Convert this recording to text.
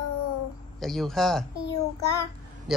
อยากอยู่ค่ะ อยู่ก็